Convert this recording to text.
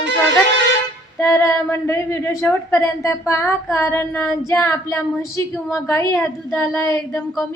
स्वागत. तर मंडळी, व्हिडिओ शेवटपर्यंत पहा, कारण ज्या आपल्या म्हशी किंवा गाई ह्या दुधाला एकदम कमी.